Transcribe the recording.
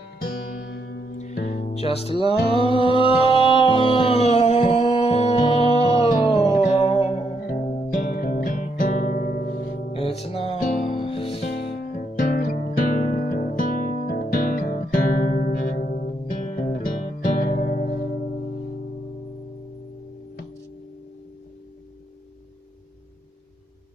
Just love, it's enough.